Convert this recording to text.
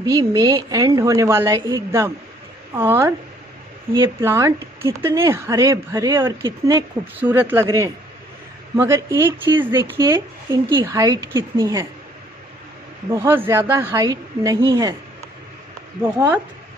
अभी मई एंड होने वाला है एकदम, और ये प्लांट कितने हरे भरे और कितने खूबसूरत लग रहे हैं। मगर एक चीज़ देखिए, इनकी हाइट कितनी है, बहुत ज़्यादा हाइट नहीं है, बहुत।